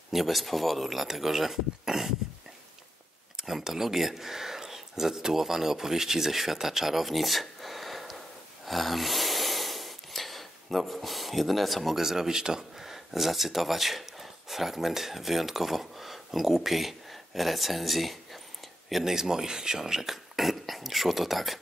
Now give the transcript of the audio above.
Nie bez powodu, dlatego że antologię zatytułowane Opowieści ze świata czarownic. No, jedyne co mogę zrobić, to zacytować fragment wyjątkowo głupiej recenzji jednej z moich książek. Szło to tak.